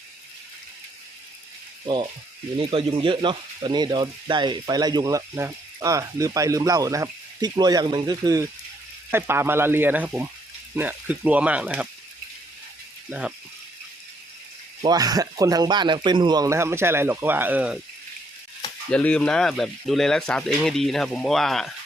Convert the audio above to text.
ก็เดี๋ยวนี้ก็ยุงเยอะเนาะตอนนี้เดี๋ยวได้ไฟไล่ยุงแล้วนะครับลืมไปลืมเล่านะครับ ที่กลัวอย่างหนึ่งก็คือ ให้ป่ามาลาเรียนะครับ ผมเนี่ยคือกลัวมากนะครับ เพราะว่าคนทางบ้านนะเป็นห่วงนะครับ ไม่ใช่อะไรหรอกก็ว่า เออ อย่าลืมนะ แบบดูแลรักษาตัวเองให้ดีนะครับ ผมเพราะว่า